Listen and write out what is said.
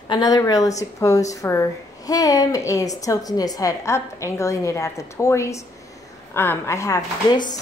Another realistic pose for him is tilting his head up, angling it at the toys. I have this.